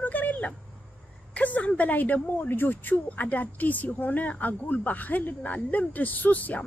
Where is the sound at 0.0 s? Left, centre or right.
Left.